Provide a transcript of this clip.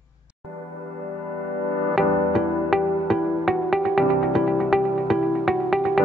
(no speech)